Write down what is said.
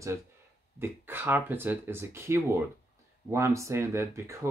Decarpeted is a keyword. Why I'm saying that?